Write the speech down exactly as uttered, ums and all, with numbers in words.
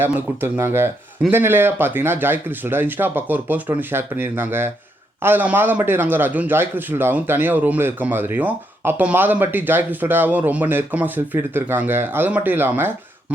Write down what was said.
மனு கொடுத்துருந்தாங்க. இந்த நிலையில பார்த்தீங்கன்னா ஜாய் கிரிசில்டா இன்ஸ்டா பக்கம் ஒரு போஸ்ட் ஒன்று ஷேர் பண்ணியிருந்தாங்க. அதில் மாதம்பட்டி ரங்கராஜும் ஜாய் கிறிசில்டாவும் தனியாக ஒரு ரூமில் இருக்க மாதிரியும், அப்போ மாதம்பட்டி ஜாய் கிறிசில்டாவும் ரொம்ப நெருக்கமாக செல்ஃபி எடுத்திருக்காங்க. அது மட்டும் இல்லாமல்.